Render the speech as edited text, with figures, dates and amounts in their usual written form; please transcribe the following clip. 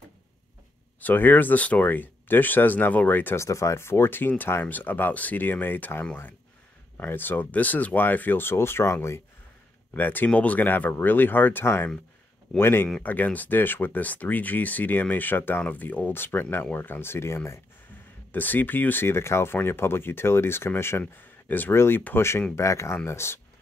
So here's the story. Dish says Neville Ray testified 14 times about CDMA timeline. All right, so this is why I feel so strongly that T-Mobile is going to have a really hard time winning against Dish with this 3G CDMA shutdown of the old Sprint network on CDMA. The CPUC, the California Public Utilities Commission, is really pushing back on this.